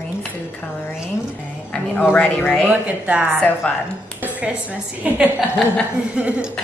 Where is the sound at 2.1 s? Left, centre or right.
Centre.